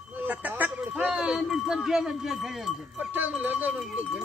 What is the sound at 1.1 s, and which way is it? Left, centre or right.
Speech, centre.